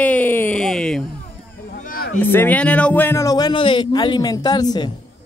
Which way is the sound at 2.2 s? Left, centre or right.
Centre.